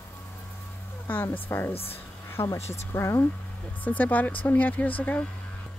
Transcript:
As far as how much it's grown since I bought it 2.5 years ago.